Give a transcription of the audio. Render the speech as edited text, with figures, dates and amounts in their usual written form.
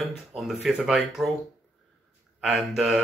On the 5th of April, and